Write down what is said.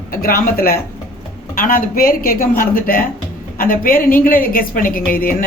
கிராமத்தில். ஆனால் அந்த பேர் கேட்க மறந்துட்டேன். அந்த பேரை நீங்களே கெஸ் பண்ணிக்கோங்க இது என்ன.